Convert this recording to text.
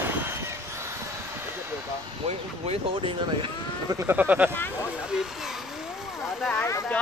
Quý thua điên ở này.